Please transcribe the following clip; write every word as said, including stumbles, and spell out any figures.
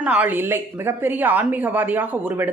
ஆள் இல்லை, மிகப்பெரிய ஆன்மீகவாதியாக உருவெடுத்தார்.